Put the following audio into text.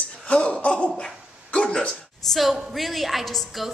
Oh my goodness! So really, I just go